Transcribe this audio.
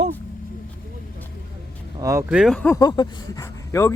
아, 그래요? 여기.